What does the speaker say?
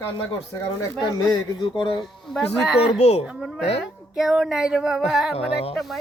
কান্না করছে, কারণ একটা মেয়ে কিন্তু কিছু করবো। আমার মা কেউ নাই রে বাবা, আমার একটা।